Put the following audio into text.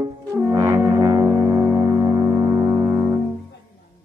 (no speech)